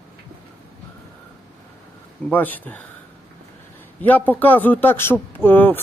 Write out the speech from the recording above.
Бачите. Я показую так, щоб